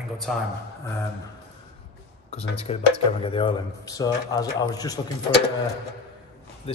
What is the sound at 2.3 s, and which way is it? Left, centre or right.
Speech, left.